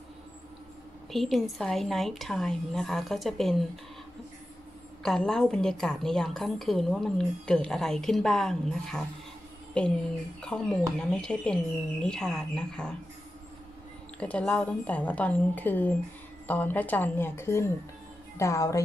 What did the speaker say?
Peep Inside Night Time นะคะ ก็จะเป็นการเล่าบรรยากาศในยามค่ำคืนว่ามันเกิดอะไรขึ้นบ้างนะคะ เป็นข้อมูลนะ ไม่ใช่เป็นนิทานนะคะ ก็จะเล่าตั้งแต่ว่าตอนกลางคืน ตอนพระจันทร์เนี่ยขึ้น ดาวระ